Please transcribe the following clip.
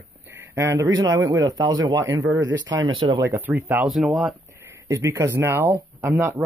And the reason I went with a 1,000 watt inverter this time instead of like a 3,000 watt is because now I'm not